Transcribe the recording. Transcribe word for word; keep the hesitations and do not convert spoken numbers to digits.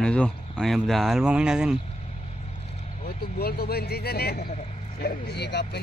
અને જો અહીંયા બધા હાલવા માંડ્યા છે ને. હવે તું બોલતો બંધ થઈ જા ને.